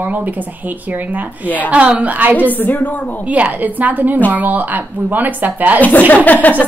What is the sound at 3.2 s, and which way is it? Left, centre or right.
A woman's voice, right.